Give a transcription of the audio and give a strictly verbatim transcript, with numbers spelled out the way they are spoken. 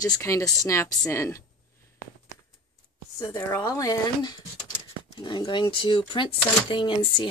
Just kind of snaps in. So they're all in, and I'm going to print something and see.